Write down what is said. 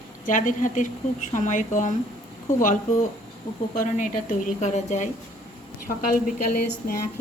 যাদের হাতে খুব সময় কম, খুব অল্প উপকরণে এটা তৈরি করা যায়, সকাল বিকালে স্ন্যাক।